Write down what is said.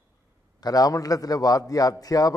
കലാമണ്ഡലത്തിലെ വാദ്യ അധ്യാപക.